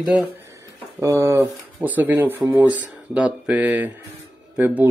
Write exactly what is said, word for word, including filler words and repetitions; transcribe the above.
Uh, o să vină frumos dat pe, pe